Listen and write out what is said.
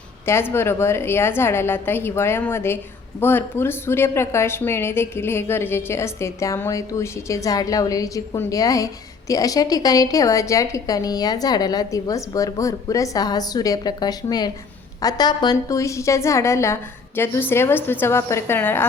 त्याचबरोबर या झाडाला आता हिवाळ्यामध्ये भरपूर सूर्यप्रकाश मिळणे देखील हे गरजेचे असते. त्यामुळे तुळशीचे झाड लावलेली जी कुंडी आहे ती अशा ठिकाणी ठेवा ज्या ठिकाणी या झाडाला दिवसभर भरपूर असा हा सूर्यप्रकाश मिळेल. आता आपण तुळशीच्या झाडाला ज्या दुसऱ्या वस्तूचा वापर करणार.